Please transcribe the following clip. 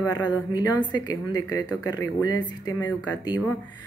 2011, que es un decreto que regula el sistema educativo.